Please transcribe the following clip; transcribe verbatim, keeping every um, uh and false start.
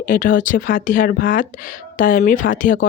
এটা হচ্ছে ফাতিহার ভাত, তাই আমি ফাতিহা।